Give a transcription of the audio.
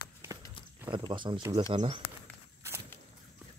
Kita ada pasang di sebelah sana.